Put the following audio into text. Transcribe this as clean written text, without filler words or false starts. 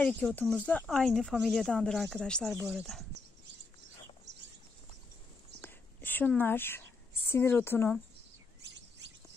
Her iki otumuz da aynı familyadandır arkadaşlar bu arada. Şunlar sinir otunun.